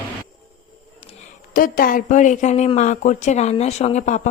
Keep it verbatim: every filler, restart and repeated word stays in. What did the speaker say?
তো তারপর এখানে মা করছে রান্নার সঙ্গে পাপা।